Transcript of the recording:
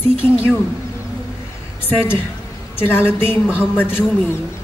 Seeking you, said Jalaluddin Muhammad Rumi.